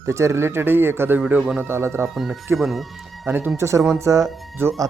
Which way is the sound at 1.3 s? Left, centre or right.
Right.